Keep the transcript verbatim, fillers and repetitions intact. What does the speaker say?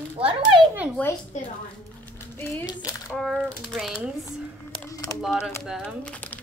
What do I even waste it on? These are rings, a lot of them.